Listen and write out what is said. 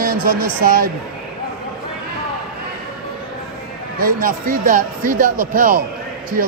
Hands on this side. Okay, now feed that lapel to your